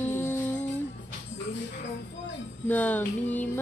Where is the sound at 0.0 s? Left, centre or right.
Centre.